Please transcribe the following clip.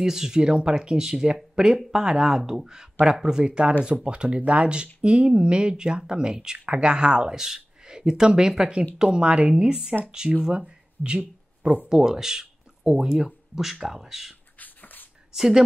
Benefícios virão para quem estiver preparado para aproveitar as oportunidades imediatamente, agarrá-las. E também para quem tomar a iniciativa de propô-las ou ir buscá-las. Se